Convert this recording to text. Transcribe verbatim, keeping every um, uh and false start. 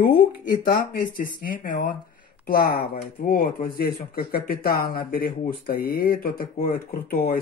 И там вместе с ними он плавает. Вот, вот здесь он как капитан на берегу стоит, вот такой вот крутой.